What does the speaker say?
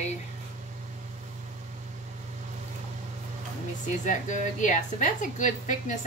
Let me see, is that good? Yeah, so that's a good thickness.